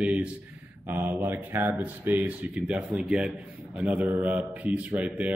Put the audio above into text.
Space, a lot of cabinet space. You can definitely get another piece right there.